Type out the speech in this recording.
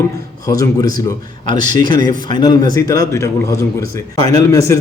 হজম করেছিল, আর সেইখানে ফাইনাল ম্যাচেই তারা দুইটা গোল হজম করেছে। ফাইনাল ম্যাচের।